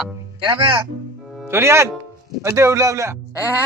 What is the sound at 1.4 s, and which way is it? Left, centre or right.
Speech, right.